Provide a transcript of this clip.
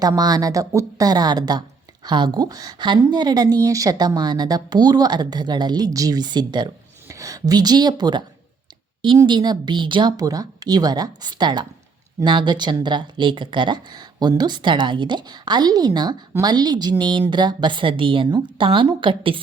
ಶತಮಾನದ ಉತ್ತರಾರ್ಧ ಹಾಗೂ 12ನೆಯ ಶತಮಾನದ ಪೂರ್ವ ಅರ್ಧಗಳಲ್ಲಿ ಜೀವಿಸಿದ್ದರು. ವಿಜಯಪುರ, ಇಂದಿನ ಬಿಜಾಪುರ ಇವರ ಸ್ಥಳ. ನಾಗಚಂದ್ರ ಲೇಖಕರ ಒಂದು ಸ್ಥಳ ಆಗಿದೆ. ಅಲ್ಲಿನ ಮಲ್ಲಿಜಿನೇಂದ್ರ ಬಸದಿಯನ್ನು ತಾನು ಕಟ್ಟಿಸಿ.